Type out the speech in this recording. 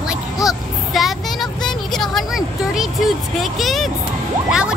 Like, look, 7 of them, you get 132 tickets? That would